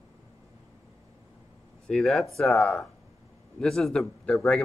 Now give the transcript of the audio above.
See, that's this is the regular.